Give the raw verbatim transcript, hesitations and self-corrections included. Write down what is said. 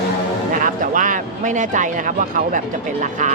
นะครับ แต่ว่าไม่แน่ใจนะครับว่าเขาแบบจะเป็นราคา